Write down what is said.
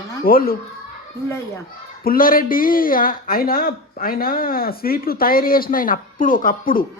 ఓళ్ళు పుల్లయ్య. పుల్లారెడ్డి ఆయన స్వీట్లు తయారు చేసిన ఆయన అప్పుడు ఒకప్పుడు.